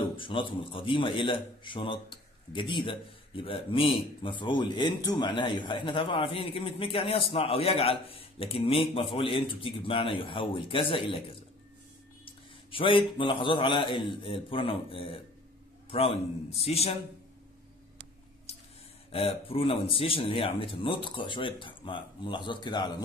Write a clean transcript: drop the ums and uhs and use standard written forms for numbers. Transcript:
شنطهم القديمة إلى شنط جديدة. يبقى make مفعول into معناها يحول. إحنا طبعا عارفين ان كلمة make يعني يصنع أو يجعل، لكن make مفعول into بتيجي بمعنى يحول كذا إلى كذا. شوية ملاحظات على ال pronunciation اللي هي عملية النطق، شوية ملاحظات كده على.